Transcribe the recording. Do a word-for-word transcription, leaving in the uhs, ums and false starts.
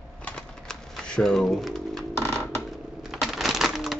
Show.